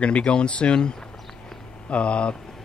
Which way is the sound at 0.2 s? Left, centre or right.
Left.